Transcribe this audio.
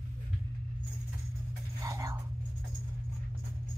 Hello.